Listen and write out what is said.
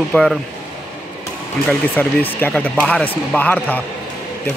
ऊपर अंकल की सर्विस क्या करते, बाहर था।